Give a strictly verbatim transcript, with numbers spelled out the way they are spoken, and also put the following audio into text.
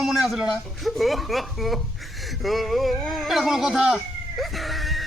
মনে আছিল না, এটা কোনো কথা?